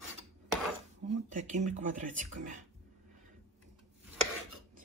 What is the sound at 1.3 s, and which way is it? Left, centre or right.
Speech, centre.